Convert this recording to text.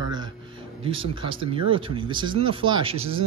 To do some custom Urotuning. This isn't the flash. This isn't